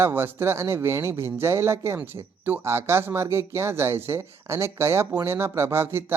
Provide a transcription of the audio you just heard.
વસ્ત્ર અને વેણી ભીંજાયેલા કેમ છે? તું આકાશ માર્ગે ક્યાં જાય છે અને કયા પુણ્યના પ્રભાવથી?